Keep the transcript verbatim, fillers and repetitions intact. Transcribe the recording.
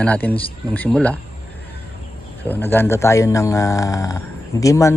Natin nung simula. So naghanda tayo ng ah, hindi man.